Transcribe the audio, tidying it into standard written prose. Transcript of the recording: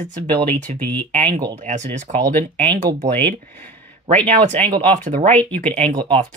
Its ability to be angled, as it is called an angled blade. Right now it's angled off to the right. You could angle it off to